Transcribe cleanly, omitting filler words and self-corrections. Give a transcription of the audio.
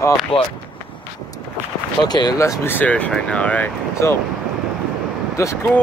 But okay, let's be serious right now, all right? So the school.